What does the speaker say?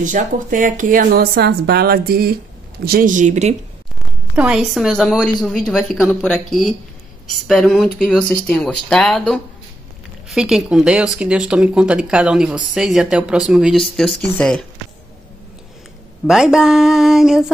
Já cortei aqui as nossas balas de gengibre. Então é isso, meus amores, o vídeo vai ficando por aqui. Espero muito que vocês tenham gostado. Fiquem com Deus, que Deus tome conta de cada um de vocês e até o próximo vídeo, se Deus quiser. Bye, bye, meus